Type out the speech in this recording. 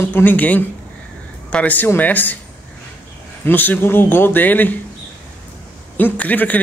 Por ninguém. Parecia o Messi. No segundo gol dele, incrível aquele.